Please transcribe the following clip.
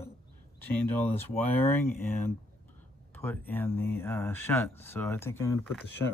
Change all this wiring and put in the shunt. So I think I'm going to put the shunt